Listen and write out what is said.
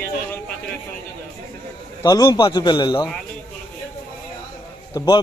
तो आलू में 5 रुपया ले लो। तो बड़।